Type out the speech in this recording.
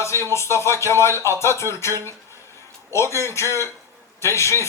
Mustafa Kemal Atatürk'ün o günkü teşrif.